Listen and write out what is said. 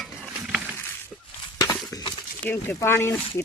કેમ કે પાણી નથી.